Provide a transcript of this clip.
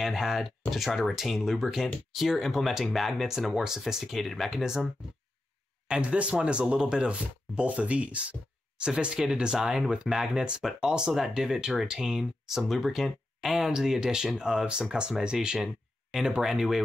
Had to try to retain lubricant, here implementing magnets in a more sophisticated mechanism. And this one is a little bit of both of these. Sophisticated design with magnets, but also that divot to retain some lubricant and the addition of some customization in a brand new way.